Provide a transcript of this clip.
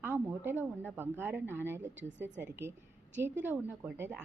ఆ మూటలో ఉన్న బంగారు నాణేలు చూసేసరికి చేతిలో ఉన్న గొడ్డలి.